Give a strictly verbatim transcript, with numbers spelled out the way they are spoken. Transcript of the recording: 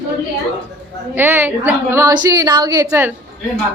ए मावशी, नाव घे, चल.